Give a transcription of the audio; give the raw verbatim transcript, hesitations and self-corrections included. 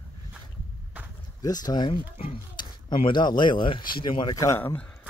This time, I'm without Layla. She didn't want to come.